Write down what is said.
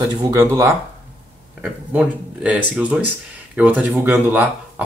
Divulgando lá. É bom seguir os dois. Eu vou estar divulgando lá a